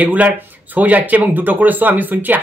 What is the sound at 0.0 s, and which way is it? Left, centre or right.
A man's voice, right.